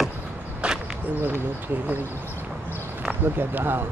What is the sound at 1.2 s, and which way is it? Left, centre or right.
Speech, right.